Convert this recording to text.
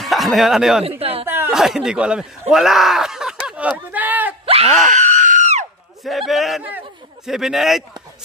Ano yun? Ano yun? Ay, hindi ko alam. Wala! Ha? 7, 7, 8.